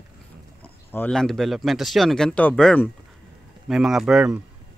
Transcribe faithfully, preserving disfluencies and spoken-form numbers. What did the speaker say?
O land development. Tapos yun, ganito, berm. May mga berm.